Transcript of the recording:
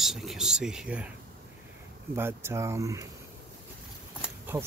You can see here, but.